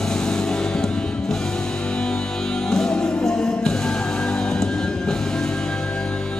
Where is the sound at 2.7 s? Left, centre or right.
Centre.